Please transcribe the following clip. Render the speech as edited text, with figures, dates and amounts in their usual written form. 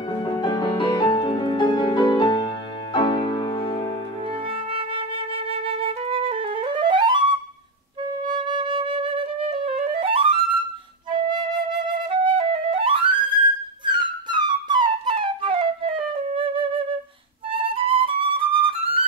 (no speech)